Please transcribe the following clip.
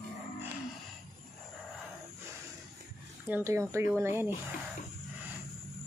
Yan, tuyong-tuyo na yan eh.